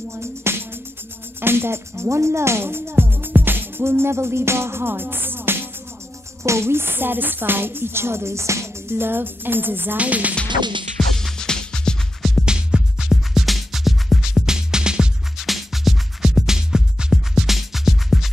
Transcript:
And that one love will never leave our hearts, for we satisfy each other's love and desire.